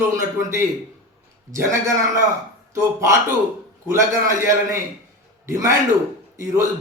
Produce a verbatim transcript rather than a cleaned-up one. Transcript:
ఉన్నటువంటి జనగణనతో పాటు కులగణన చేయాలని డిమాండు ఈరోజు.